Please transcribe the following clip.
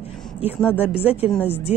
Их надо обязательно сделать.